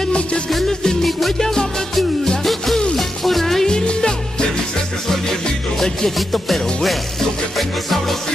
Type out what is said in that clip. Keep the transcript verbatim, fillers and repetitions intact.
Muchas ganas de mi guayaba madura. Por ahí no. Me dices que soy viejito. Soy viejito pero bueno. Lo que tengo es sabrosito.